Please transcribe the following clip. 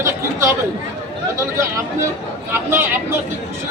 এটা কিনতে হবে। তাহলে যে আপনি আপনার কি খুশি।